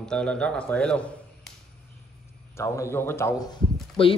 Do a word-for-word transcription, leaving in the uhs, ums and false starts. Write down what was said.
Tơ lên rất là khỏe luôn. Chậu này vô cái chậu bí.